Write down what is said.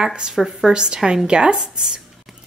For first-time guests.